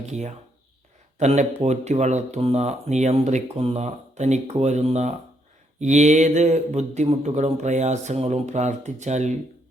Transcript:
തന്നെ പോറ്റി വളർത്തുന്ന, നിയന്ത്രിക്കുന്ന, തനിക്ക് വരുന്ന ഏത് ബുദ്ധിമുട്ടുകളും പ്രയാസങ്ങളും പ്രാർത്ഥിച്ചാൽ.